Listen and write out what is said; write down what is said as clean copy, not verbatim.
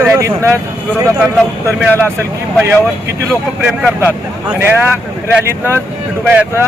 रॅलीतनं विरोधकांना उत्तर मिळालं असेल की भैयावर किती लोक प्रेम करतात आणि या रॅलीतनं पिटूभैयाचं.